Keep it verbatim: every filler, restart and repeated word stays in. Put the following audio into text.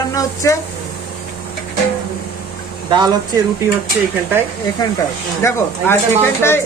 রান্না হচ্ছে, ডাল হচ্ছে, রুটি হচ্ছে এখানটায়। এখানটায় দেখো, আর এখানটায়।